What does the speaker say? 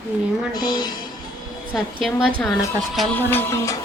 ఏమంటే సత్యం బా చాలా కష్టాలు మనకి.